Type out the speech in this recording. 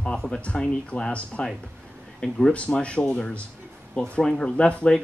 off of a tiny glass pipe and grips my shoulders while throwing her left leg